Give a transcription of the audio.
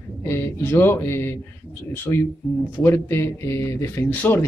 Y yo soy un fuerte defensor de